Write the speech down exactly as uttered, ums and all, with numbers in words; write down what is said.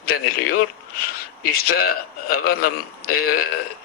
Deniliyor. İşte efendim e,